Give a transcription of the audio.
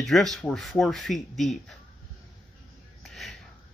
The drifts were 4 feet deep.